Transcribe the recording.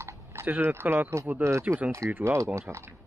这是克拉科夫的旧城区主要的广场。